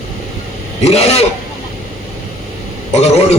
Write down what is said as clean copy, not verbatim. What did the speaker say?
ఈనాడు ఒక రోడ్డు.